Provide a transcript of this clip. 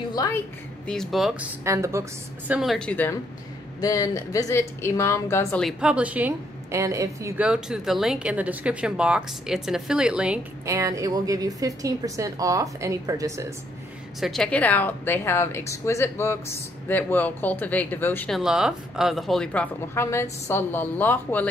You like these books and the books similar to them, then visit Imam Ghazali Publishing. And if you go to the link in the description box, it's an affiliate link and it will give you 15% off any purchases. So check it out. They have exquisite books that will cultivate devotion and love of the Holy Prophet Muhammad sallallahu.